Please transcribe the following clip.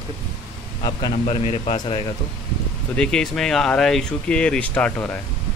आपका नंबर मेरे पास रहेगा। तो देखिए इसमें आ रहा है इशू कि ये रिस्टार्ट हो रहा है।